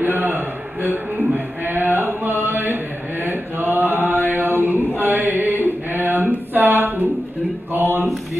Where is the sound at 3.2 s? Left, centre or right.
Right.